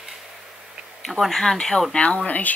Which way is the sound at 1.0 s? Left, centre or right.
Centre.